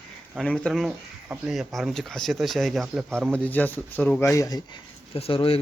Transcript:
आणि मित्रांनो, आपल्या या फार्मची खासियत अशी आहे की आपल्या फार्ममध्ये ज्या सर्व गायी आहे त्या सर्व.